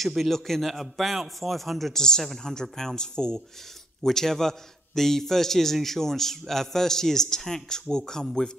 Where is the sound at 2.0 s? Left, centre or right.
Centre.